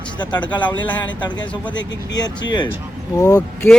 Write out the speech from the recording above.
तडका लावलेला आहे आणि तडक्यासोबत एक एक बिअर चिल्ड. Okay.